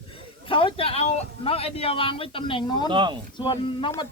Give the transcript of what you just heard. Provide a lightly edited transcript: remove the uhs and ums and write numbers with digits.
เขาจะเอาน้องไอเดียวางไว้ตำแหน่งโน้น ต้อง ส่วนน้องมา